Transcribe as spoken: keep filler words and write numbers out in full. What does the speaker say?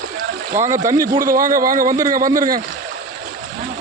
வாங்க, தண்ணி கூடுது, வாங்க வாங்க, வந்துருங்க வந்துருங்க.